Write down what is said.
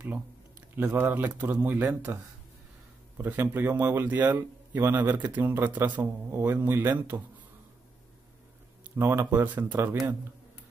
Les va a dar lecturas muy lentas. Por ejemplo, yo muevo el dial y van a ver que tiene un retraso o es muy lento. No van a poder centrar bien.